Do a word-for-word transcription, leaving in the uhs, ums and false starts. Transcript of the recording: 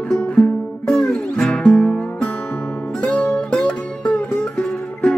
(no speech)